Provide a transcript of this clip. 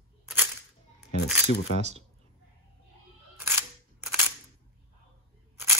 And it's super fast.